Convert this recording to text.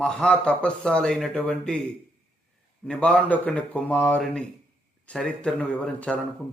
మహాతపస్సాలైనటువంటి నిబాండకుని కుమారుని చరిత్రను వివరించాలనుకుంటున్నాను.